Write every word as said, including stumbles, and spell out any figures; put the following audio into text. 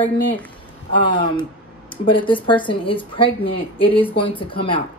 Pregnant. Um, but if this person is pregnant, it is going to come out.